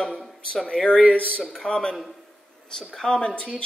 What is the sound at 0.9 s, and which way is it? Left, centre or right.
Speech, left.